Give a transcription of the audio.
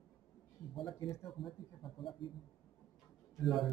Igual aquí en este documento que faltó la firma. En la.